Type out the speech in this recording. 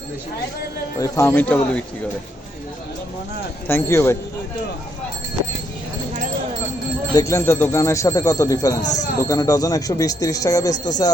ওই ফার্মিটা বলে বিক্রি করে। Thank you ভাই। দেখলেন তো দোকানের সাথে কত ডিফারেন্স। দোকানে ডজন 120-30 টাকা বেচতেছে।